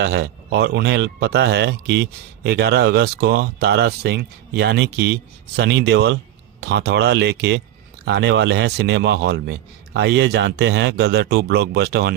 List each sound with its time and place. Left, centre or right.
0.0 s speech: right